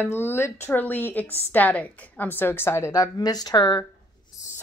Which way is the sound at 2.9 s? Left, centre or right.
Left.